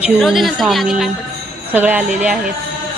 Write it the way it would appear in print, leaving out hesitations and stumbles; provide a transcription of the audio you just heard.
चिऊ, स्वामी सगळे आलेले आहेत.